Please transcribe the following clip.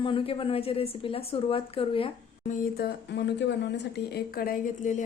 मनुके बनवायच्या रेसिपीला सुरुवात करूया. मी इथं मनुके बनवण्यासाठी एक कढाई घेतलेली.